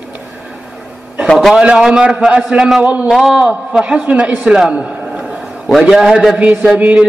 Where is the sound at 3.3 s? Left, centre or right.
Centre.